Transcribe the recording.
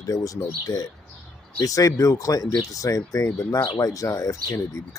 There was no debt. They say Bill Clinton did the same thing, but not like John F. Kennedy, because